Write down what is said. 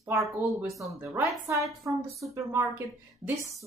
Park always on the right side from the supermarket. This